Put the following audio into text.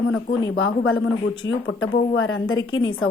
నీ బాహుబలమును గూర్చియు పుట్టబోవు వారందరికీ నీ.